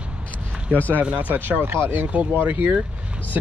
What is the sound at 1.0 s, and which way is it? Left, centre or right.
Speech, right.